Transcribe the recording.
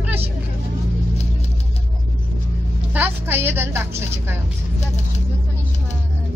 Prosimy. Taska 1, dach przeciekający. Zgadza się. Dostaliśmy.